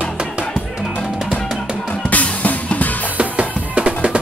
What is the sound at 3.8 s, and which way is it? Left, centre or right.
Music, right.